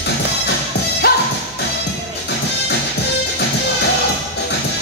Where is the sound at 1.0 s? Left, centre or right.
Left.